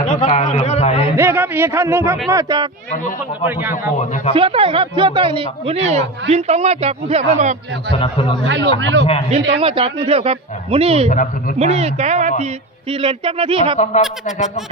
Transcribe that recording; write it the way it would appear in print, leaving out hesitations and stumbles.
การเลื่อมใส นี่ครับอีกคันหนึ่งครับมาจาก บรรลุของพระพุทธโกนะครับ เสือใต้ครับเสือใต้นี่มื้อนี้บินตรงมาจากกรุงเทพฯ ครับ สนับสนุน ถ่ายรูปนะลูก บินตรงมาจากกรุงเทพครับมื้อนี้ สนับสนุน มื้อนี้แกว่าที่เล่นจักนาทีครับ สำหรับนะครับ